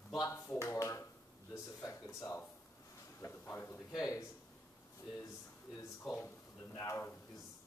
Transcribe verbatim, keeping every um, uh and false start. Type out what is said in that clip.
But for this effect itself, that the particle decays, is, is called the narrow, is.